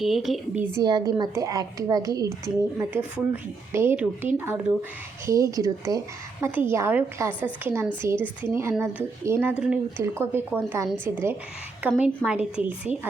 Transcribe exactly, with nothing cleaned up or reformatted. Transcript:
ಹೇಗೆ ಬ್ಯುಸಿಯಾಗಿ ಮತ್ತು ಆ್ಯಕ್ಟಿವ್ ಆಗಿ ಇಡ್ತೀನಿ ಮತ್ತು full day routine ಅವ್ರದ್ದು ಹೇಗಿರುತ್ತೆ ಮತ್ತು ಯಾವ್ಯಾವ ಕ್ಲಾಸಸ್ಗೆ ನಾನು ಸೇರಿಸ್ತೀನಿ ಅನ್ನೋದು ಏನಾದರೂ ನೀವು ತಿಳ್ಕೊಬೇಕು ಅಂತ ಅನಿಸಿದರೆ ಕಮೆಂಟ್ ಮಾಡಿ ತಿಳಿಸಿ.